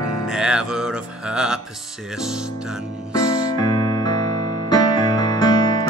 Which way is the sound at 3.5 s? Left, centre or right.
Centre.